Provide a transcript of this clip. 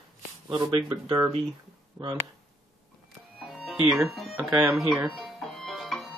Little Big Derby run. Here. Okay, I'm here.